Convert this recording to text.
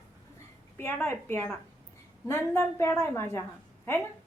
पेडा आहे पेडा, नंदन पेडा आहे माझ्या हा, है ना.